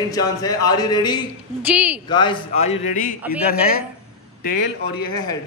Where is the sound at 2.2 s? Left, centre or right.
Centre.